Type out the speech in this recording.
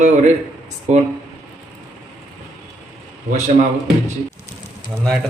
ഒരു സ്പൂൺ ദോശമാവ് ഒഴിച്ച് നന്നായിട്ട്.